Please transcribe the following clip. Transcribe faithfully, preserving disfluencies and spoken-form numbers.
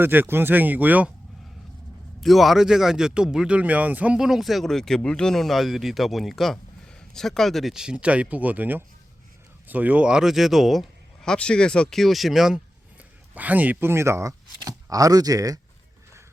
아르제 군생이고요. 요 아르제가 이제 또 물들면 선분홍색으로 이렇게 물드는 아이들이다 보니까 색깔들이 진짜 이쁘거든요. 그래서 요 아르제도 합식해서 키우시면 많이 이쁩니다. 아르제.